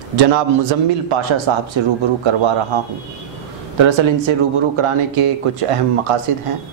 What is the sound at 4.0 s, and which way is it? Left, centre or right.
Speech, right.